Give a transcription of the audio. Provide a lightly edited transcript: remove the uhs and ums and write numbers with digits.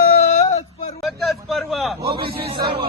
पर्व, एकच पर्व.